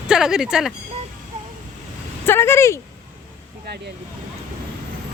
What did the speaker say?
चला घरी, चला चला घरी. गाडी आली.